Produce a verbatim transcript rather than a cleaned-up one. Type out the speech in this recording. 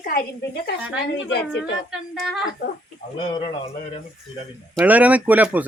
കരിമ്പിന്റെ കഷ്ണം വിചാരിച്ചിട്ടോ. അപ്പൊ വെള്ളം കയറാൻ നിൽക്കൂല പിന്നെ. വെള്ളം നിൽക്കൂല അപ്പൂസ്.